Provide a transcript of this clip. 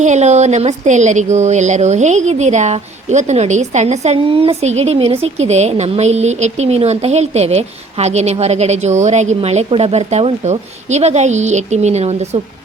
Hello, ನಮಸ್ತೆ ಎಲ್ಲರಿಗೂ. ಎಲ್ಲರೂ ಹೇಗಿದ್ದೀರಾ? ಇವತ್ತು ನೋಡಿ, ಸಣ್ಣ ಸಣ್ಣ ಸಿಗಡಿ ಮೀನು ಸಿಕ್ಕಿದೆ. ನಮ್ಮ ಇಲ್ಲಿ ಎಟ್ಟಿ ಮೀನು ಅಂತ ಹೇಳ್ತೇವೆ. ಹಾಗೇನೆ ಹೊರಗಡೆ ಜೋರಾಗಿ ಮಳೆ ಕೂಡ ಬರ್ತಾ ಉಂಟು. ಇವಾಗ ಈ ಎಟ್ಟಿ ಮೀನಿನ ಒಂದು.